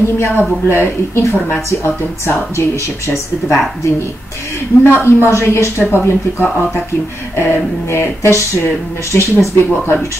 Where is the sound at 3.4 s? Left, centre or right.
Centre.